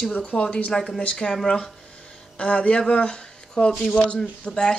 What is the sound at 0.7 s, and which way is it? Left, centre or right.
Speech, centre.